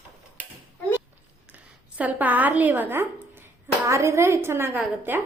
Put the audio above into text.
ಸ್ವಲ್ಪ ಆರ್ಲಿ ಇವಾಗ, ಆರಿದ್ರೆ ಚೆನ್ನಾಗಾಗುತ್ತೆ.